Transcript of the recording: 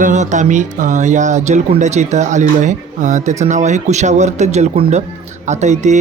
आता आम्ही या जलकुंडाच्या इथं आलेलो आहे. त्याचं नाव आहे कुशावर्त जलकुंड. आता इथे.